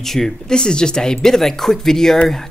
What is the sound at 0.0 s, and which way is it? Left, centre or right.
Speech, centre.